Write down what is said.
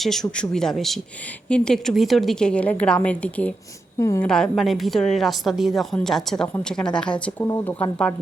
সুখ সুবিধা বেশি। কিন্তু একটু ভিতর দিকে গেলে, গ্রামের দিকে, মানে ভিতরের রাস্তা দিয়ে যখন যাচ্ছে তখন সেখানে দেখা যাচ্ছে কোনো দোকানপাট।